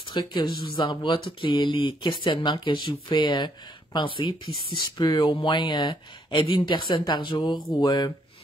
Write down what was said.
Trucs que je vous envoie, tous les questionnements que je vous fais penser. Puis si je peux au moins aider une personne par jour ou